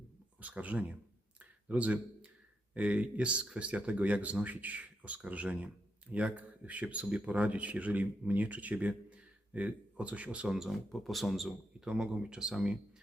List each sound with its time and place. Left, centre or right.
0.3 s speech: right
10.5 s speech: centre
10.9 s speech: centre
12.2 s speech: centre